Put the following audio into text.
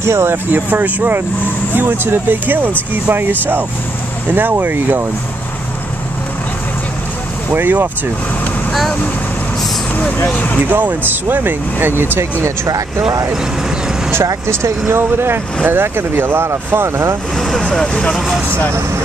Hill after your first run. You went to the big hill and skied by yourself. And now where are you going? Where are you off to? Swimming. You're going swimming and you're taking a tractor ride? Tractor's taking you over there? Now that's going to be a lot of fun, huh?